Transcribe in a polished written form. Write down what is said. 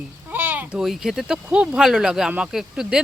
হ্যাঁ। দই খেতে তো খুব ভালো লাগে, আমাকে একটু দে।